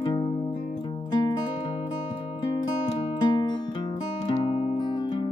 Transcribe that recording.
(no speech)